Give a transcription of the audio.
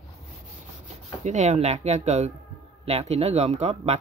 Tiếp theo lạc ra cừ. Lạc thì nó gồm có bạch.